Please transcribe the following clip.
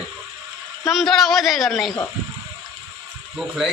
તમે થોડા વધારે કરી નાખો. ભૂખ.